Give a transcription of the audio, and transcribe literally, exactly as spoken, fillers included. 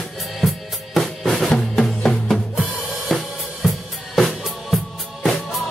(no speech)